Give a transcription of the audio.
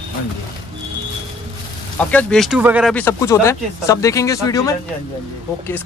हाँ जी। आपके पास base tube वगैरह भी सब कुछ होता है, सब देखेंगे इस वीडियो में। हाँ जी, हाँ जी, हाँ जी। ओके।